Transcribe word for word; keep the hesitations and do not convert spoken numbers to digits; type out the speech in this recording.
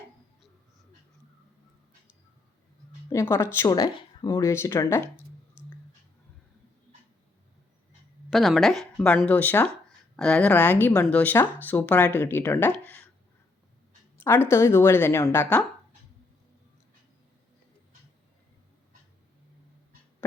ഞാൻ കുറച്ചുകൂടെ മൂടി വെച്ചിട്ടുണ്ട്. ഇപ്പം നമ്മുടെ ബൺ ദോശ, അതായത് റാഗി ബൺ ദോശ സൂപ്പറായിട്ട് കിട്ടിയിട്ടുണ്ട്. അടുത്തത് ഇതുപോലെ തന്നെ ഉണ്ടാക്കാം.